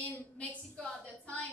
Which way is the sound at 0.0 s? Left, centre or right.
Left.